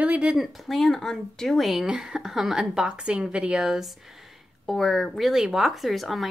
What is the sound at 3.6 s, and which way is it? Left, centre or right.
Speech, centre.